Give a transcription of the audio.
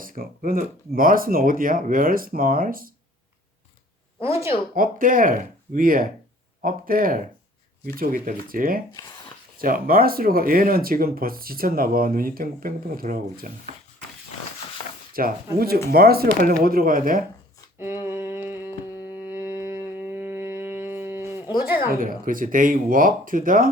그런데 Mars는 어디야? Where's Mars? 우주. Up there. 위에. Up there. 위쪽에 있다 그랬지? 자, Mars로 가, 얘는 지금 벌써 지쳤나 봐. 눈이 뺑글뺑글 돌아가고 있잖아. 자, 우주, Mars로 가려면 어디로 가야 돼? 우주선. 어디로? 그렇지. They walk to the